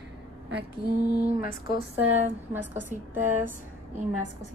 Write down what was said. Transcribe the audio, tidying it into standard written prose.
Aquí más cosas, más cositas y más cositas.